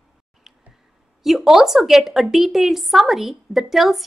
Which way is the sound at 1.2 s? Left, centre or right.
Centre.